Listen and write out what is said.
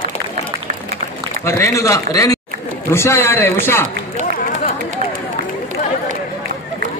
ரேணுகா, ரேணு, உஷா யாரு? உஷா.